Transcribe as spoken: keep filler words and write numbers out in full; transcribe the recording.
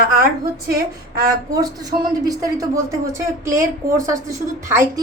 আর হচ্ছে কোর্সটা সম্বন্ধে বিস্তারিত বলতে হচ্ছে, ক্লের কোর্স আসতে শুধু থাই।